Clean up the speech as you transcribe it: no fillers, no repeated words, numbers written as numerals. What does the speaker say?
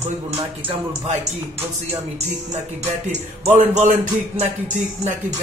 হইব নাকি? কামরুল ভাই, কি বলছি আমি, ঠিক নাকি ব্যাঠিক? বলেন বলেন, ঠিক নাকি, ঠিক নাকি?